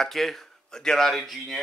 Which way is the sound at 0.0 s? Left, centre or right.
Centre.